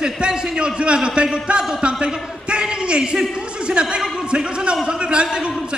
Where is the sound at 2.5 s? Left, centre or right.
Right.